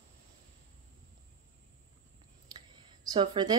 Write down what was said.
So for this